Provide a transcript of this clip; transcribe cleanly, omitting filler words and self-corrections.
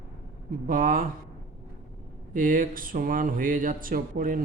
বা এক্স সমান হয়ে যাচ্ছে ওপরে।